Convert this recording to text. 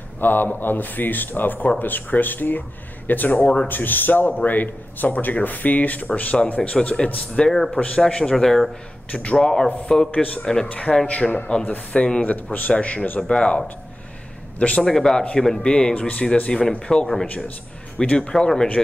On the feast of Corpus Christi. It's in order to celebrate some particular feast or something. So it's their processions are there to draw our focus and attention on the thing that the procession is about. There's something about human beings, we see this even in pilgrimages. We do pilgrimages.